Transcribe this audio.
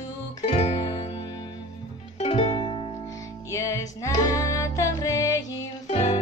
Ja és nat el rei infant.